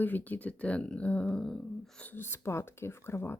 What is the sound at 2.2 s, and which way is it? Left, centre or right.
Speech, left.